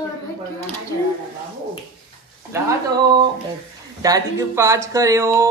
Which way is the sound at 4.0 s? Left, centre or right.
Centre.